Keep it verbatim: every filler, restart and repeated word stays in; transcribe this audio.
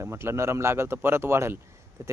म्हटलं नरम लागल तर परत वाढेल. तर.